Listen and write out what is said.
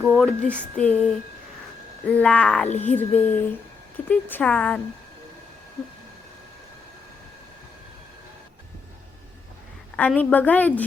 गोड दिसते, लाल हिरवे, किती छान. आणि बघा हे.